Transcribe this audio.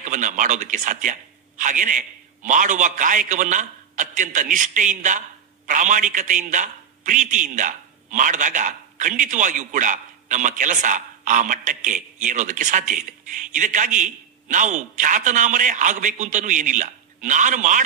ಕಾಯಕವನ್ನ ಮಾಡೋದಕ್ಕೆ ಸಾಧ್ಯ. ಹಾಗೇನೆ ಮಾಡುವ ಕಾಯಕವನ್ನ ಅತ್ಯಂತ ನಿಷ್ಠೆಯಿಂದ, ಪ್ರಾಮಾಣಿಕತೆಯಿಂದ, ಪ್ರೀತಿಯಿಂದ ಮಾಡಿದಾಗ ಖಂಡಿತವಾಗಿಯೂ ಕೂಡ ನಮ್ಮ ಕೆಲಸ ಆ ಮಟ್ಟಕ್ಕೆ ಏರೋದಕ್ಕೆ ಸಾಧ್ಯ ಇದೆ. ಇದಕ್ಕಾಗಿ ನಾವು ಖ್ಯಾತನಾಮರೇ ಆಗಬೇಕು ಅಂತನೂ ಏನಿಲ್ಲ. ನಾನು.